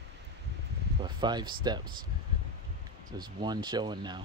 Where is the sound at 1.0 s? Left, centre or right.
Centre.